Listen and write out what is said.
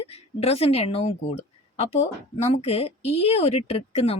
ഡ്രസ്സിന്റെ എണ്ണവും കൂടും. അപ്പോൾ നമുക്ക് ഈ ഒരു ട്രിക്ക്.